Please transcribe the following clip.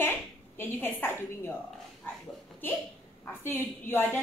Then you can start doing your artwork. Okay? After you are done.